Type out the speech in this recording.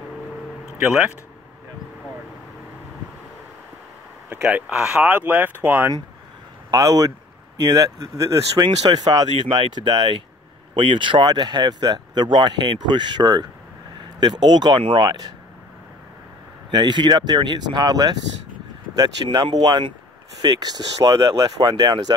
Go left? Yeah, hard. Okay, a hard left one, I would, you know, that the swing so far that you've made today, where you've tried to have the right hand push through, they've all gone right. Now, if you get up there and hit some hard lefts, that's your number one fix to slow that left one down, is that